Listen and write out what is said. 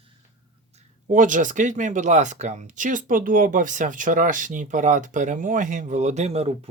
Отже, скажіть мені, будь ласка, чи сподобався вчорашній парад перемоги Володимиру